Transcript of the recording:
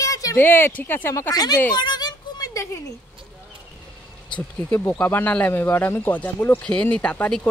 দে, ঠিক আছে, আমার কাছে দে। কোনোদিন কুমির দেখিনি। ছুটকিকে বোকা বানালাম, এবার আমি গজাগুলো খেয়ে নি তাড়াতাড়ি।